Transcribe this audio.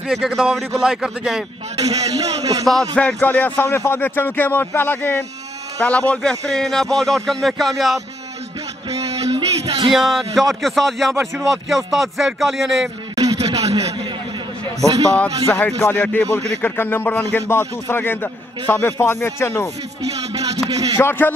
एक एक दफा वीडियो को लाइक करते जाएं। उस्ताद ज़हर कालिया सामने फातिमा चन्नू के मान, पहला गेंद पहला बॉल बेहतरीन, बॉल डॉट करने में कामयाब। जी हाँ, डॉट के साथ यहाँ पर शुरुआत किया उस्ताद ज़हर कालिया ने। उस्ताद ज़हर कालिया टेबल क्रिकेट का नंबर 1 गेंदबाज। दूसरा गेंद सामने फातिमा चन्नू, शॉट खेल।